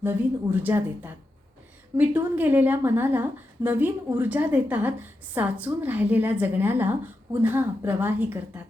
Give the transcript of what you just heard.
नवीन ऊर्जा देतात. मिटून गेलेल्या मनाला नवीन ऊर्जा देतात. साचून राहिलेल्या जगण्याला पुन्हा प्रवाही करतात.